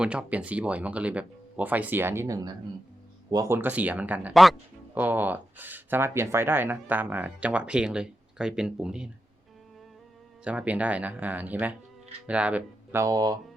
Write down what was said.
คนชอบเปลี่ยนสีบ่อยมันก็เลยแบบหัวไฟเสียนิดนึงนะหัวคนก็เสียเหมือนกันนะ ก็สามารถเปลี่ยนไฟได้นะ ตามจังหวะเพลงเลย ก็จะเป็นปุ่มนี้นะ สามารถเปลี่ยนได้นะเห็นไหมเวลาแบบเรา